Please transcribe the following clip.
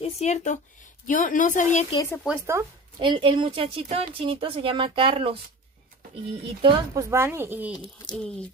Es cierto. Yo no sabía que ese puesto, el muchachito, el chinito se llama Carlos. Y todos pues van y